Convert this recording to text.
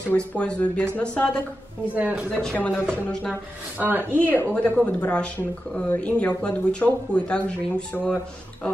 Всего использую без насадок. Не знаю, зачем она вообще нужна. И вот такой вот брашинг. Им я укладываю челку и также им все.